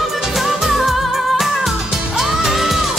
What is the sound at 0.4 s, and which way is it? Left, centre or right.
Music, centre.